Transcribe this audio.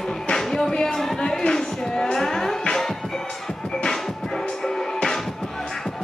右边我们的玉璇。